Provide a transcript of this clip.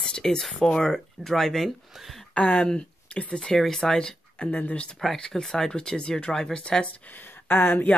Is for driving. It's the theory side, and then there's the practical side, which is your driver's test. Yeah.